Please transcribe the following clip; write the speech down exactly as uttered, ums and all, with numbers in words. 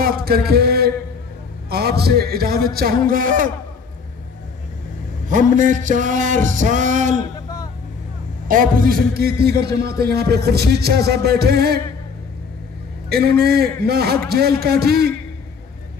बात करके आपसे इजाजत चाहूंगा। हमने चार साल ऑपोजिशन की दीगर जमातें, यहाँ पे खुर्शीद शाह साहब बैठे हैं, इन्होंने नाहक जेल काटी।